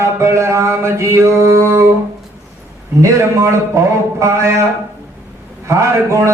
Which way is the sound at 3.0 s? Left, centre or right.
Right.